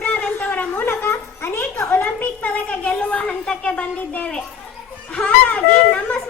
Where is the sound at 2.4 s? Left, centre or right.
Left.